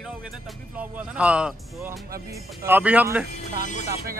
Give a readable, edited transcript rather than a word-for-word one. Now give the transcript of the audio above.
हो गए थे तब भी फ्लॉप हुआ था ना। हाँ। तो हम अभी हमने पठानकोट।